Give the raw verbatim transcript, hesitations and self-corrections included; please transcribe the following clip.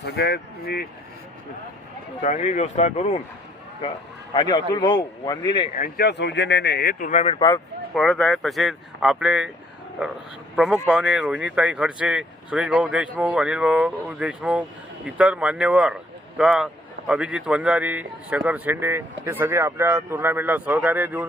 सगळ्यांनी चांगली व्यवस्था करून का- आणि अतुल भाऊ वांदिले यांच्या सौजन्याने हे टुर्नामेंट पार पडत आहे. तसेच आपले अ, प्रमुख पाहुणे रोहिणीताई खडसे, सुरेशभाऊ देशमुख, अनिलभाऊ देशमुख, इतर मान्यवर का अभिजित वंजारी, शेखर शेंडे हे सगळे आपल्या टुर्नामेंटला सहकार्य देऊन.